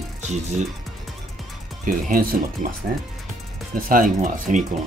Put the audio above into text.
という変数持ってきますね。で、最後はセミコロン。